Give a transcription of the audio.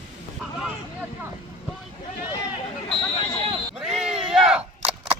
Мрія!